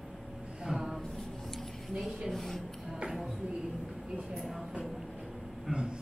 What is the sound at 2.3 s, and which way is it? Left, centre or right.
Speech, centre.